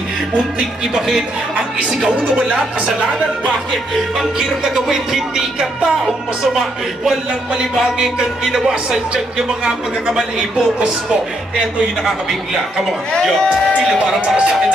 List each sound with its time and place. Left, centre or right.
0.3 s music: centre
2.0 s speech: right
3.7 s music: centre
7.7 s music: centre
13.2 s a man's voice: centre
13.9 s speech: right